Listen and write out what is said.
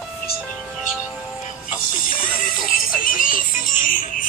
Ang pelikulang ito ay rated PG.